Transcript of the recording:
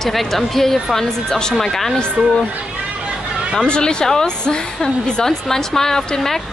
Direkt am Pier hier vorne sieht es auch schon mal gar nicht so ramschelig aus, wie sonst manchmal auf den Märkten.